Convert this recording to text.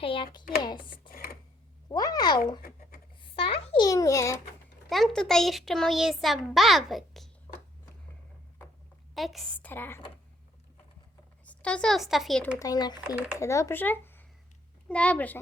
Jak jest. Wow! Fajnie! Dam tutaj jeszcze moje zabawki. Ekstra. To zostaw je tutaj na chwilkę, dobrze? Dobrze.